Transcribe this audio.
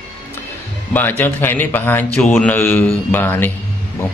បាទអញ្ចឹងថ្ងៃនេះបង្ហាញជូននៅបាទនេះ។